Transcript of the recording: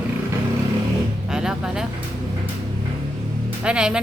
ไปแล้วไปแล้ว ไปไหนมัน